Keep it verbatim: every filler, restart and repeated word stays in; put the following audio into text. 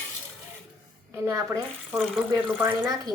એને આપણે થોડુંક ડૂબે એટલું પાણી નાખી.